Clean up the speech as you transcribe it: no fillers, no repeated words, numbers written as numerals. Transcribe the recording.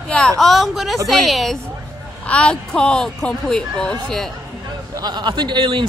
Yeah, all I'm gonna say is I call complete bullshit. I think aliens.